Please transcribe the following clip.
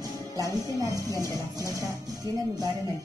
La última acción de la flota tiene lugar en el.